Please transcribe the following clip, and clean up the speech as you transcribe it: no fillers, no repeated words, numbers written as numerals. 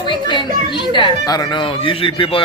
We can eat that. I don't know. Usually people.